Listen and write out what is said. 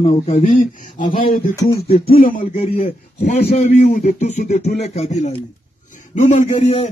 او کوي، هغه او د ټول د ټولو ملګري خوښه وي او د تاسو د ټوله قبیله وي. نو ملګري.